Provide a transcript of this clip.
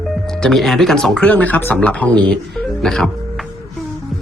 จะมีแอร์ด้วยกัน 2 เครื่องนะครับสำหรับห้องนี้นะครับ